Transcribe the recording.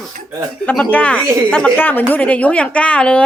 ต้องมากล้าต้องมากล้าเหมือนยุเนี่ยยุยังกล้าเลย